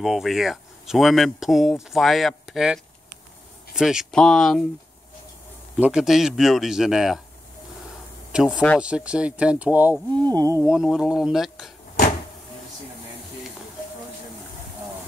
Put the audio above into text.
Over here. Swimming pool, fire pit, fish pond. Look at these beauties in there. 2, 4, 6, 8, 10, 12. Ooh, one with a little nick. You ever seen a man cave with frozen?